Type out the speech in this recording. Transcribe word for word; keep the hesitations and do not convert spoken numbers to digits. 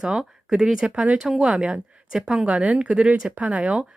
그들이 재판을 청구하면 재판관은 그들을 재판하여.